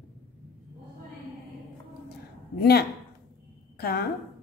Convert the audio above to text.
జ్ఞ క.